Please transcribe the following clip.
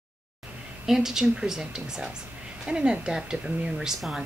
Antigen-presenting cells and an adaptive immune response.